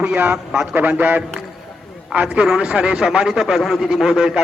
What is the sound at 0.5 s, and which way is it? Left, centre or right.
Speech, centre.